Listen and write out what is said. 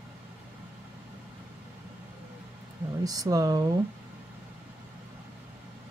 Really slow.